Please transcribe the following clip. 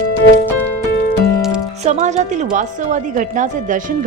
समाजातील वास्तववादी घटनाचे दर्शन.